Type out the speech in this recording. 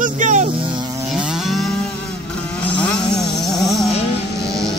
Let's go.